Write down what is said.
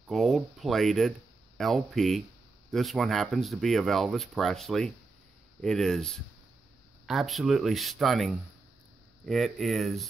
Gold-plated LP. This one happens to be of Elvis Presley. It is absolutely stunning. It is.